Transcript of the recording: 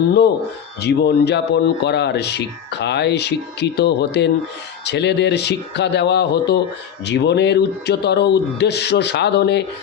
জীবনযাপন করার শিক্ষায় শিক্ষিত হতেন। ছেলেদের শিক্ষা দেওয়া হতো জীবনের উচ্চতর উদ্দেশ্য সাধনে।